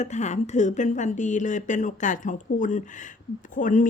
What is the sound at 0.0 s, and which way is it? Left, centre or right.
Speech, left.